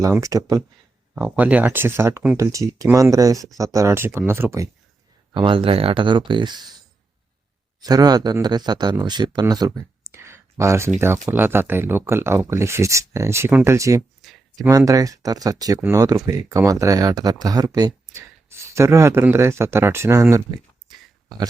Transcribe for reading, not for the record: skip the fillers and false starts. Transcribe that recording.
लांब स्टेपल अवकाली 860 क्विंटलची, किमान दर आहे 7,850 रुपये, कमाल दर आहे 8,000 रुपये, सर्वसाधारण दर आहे 7,950 रुपये. बाजार समिती अकोला जात आहे लोकल अवकाली 180 क्विंटलची, किमान दर आहे 7,789 रुपये, कमाल दर आहे 8,010 रुपये, सर्वसाधारण दर आहे 7,899 रुपये. बाजार.